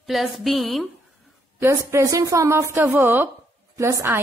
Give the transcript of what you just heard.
plus been plus present form of the verb plus